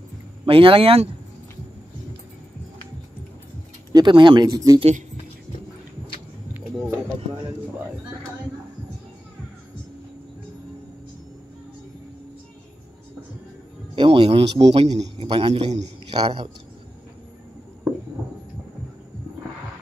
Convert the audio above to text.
Mahina lang yan. Hindi pa mahina, maliit dito eh. Mabuukab na ng lupa eh. Ewan ko, yung subukan yun eh. Yung parang ano rin yun eh. Shout out.